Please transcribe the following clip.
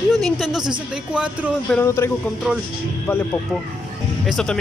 Y un Nintendo 64, pero no traigo control. Vale popó. Esto también.